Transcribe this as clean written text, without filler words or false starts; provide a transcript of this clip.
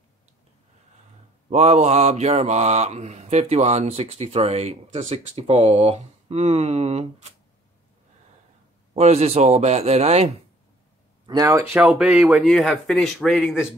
Bible Hub, Jeremiah 51, 63 to 64. What is this all about then, eh? Now it shall be when you have finished reading this